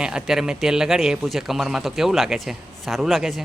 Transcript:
અત્યારે મેં તેલ લગાડી આપ્યું છે કમરમાં, તો કેવું લાગે છે? સારું લાગે છે?